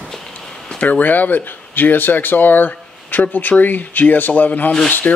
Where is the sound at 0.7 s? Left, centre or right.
Left.